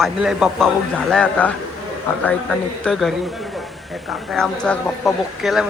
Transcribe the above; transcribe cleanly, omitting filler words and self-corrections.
Final बाप्पा book झालाय आता. आता इथं निघतोय घरी. हे काका आमचा बाप्पा बुक केलाय.